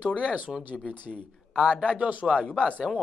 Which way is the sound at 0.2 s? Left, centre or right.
Right.